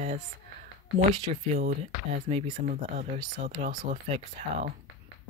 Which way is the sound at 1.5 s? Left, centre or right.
Right.